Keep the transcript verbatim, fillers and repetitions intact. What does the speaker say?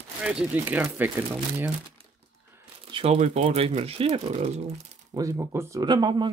Richtig die Kraft weggenommen hier. Ich glaube, ich brauche gleich mal eine Schere oder so. Muss ich mal kurz, oder mach mal.